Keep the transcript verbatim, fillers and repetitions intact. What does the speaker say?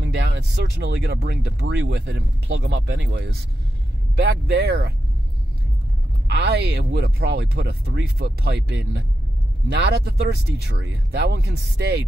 Down. It's certainly gonna bring debris with it and plug them up anyways. Back there, I would have probably put a three foot pipe in, not at the thirsty tree. That one can stay.